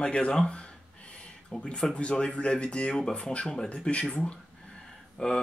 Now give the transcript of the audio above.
Magasin. Donc une fois que vous aurez vu la vidéo, bah franchement, bah dépêchez-vous.